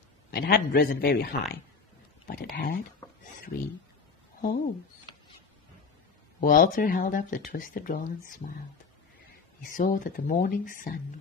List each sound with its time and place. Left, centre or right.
0.3 s speech: left
6.4 s speech: centre
9.7 s speech: centre